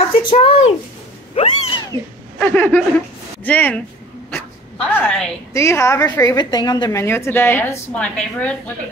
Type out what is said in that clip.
Have to try. Jen. Hi. Do you have a favorite thing on the menu today? Yes, my favorite whipping.